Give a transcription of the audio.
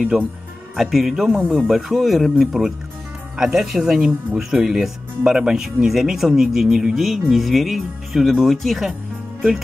Дом. А перед домом был большой рыбный пруд, а дальше за ним густой лес. Барабанщик не заметил нигде ни людей, ни зверей, всюду было тихо, только.